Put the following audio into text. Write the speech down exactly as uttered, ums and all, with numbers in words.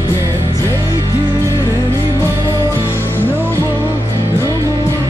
Can't take it anymore. No more, no more.